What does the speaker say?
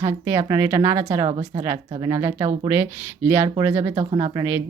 থাকতে আপনার এটা নাড়াচাড়া অবস্থায় রাখতে হবে, নাহলে একটা উপরে লেয়ার পড়ে যাবে, তখন আপনার এই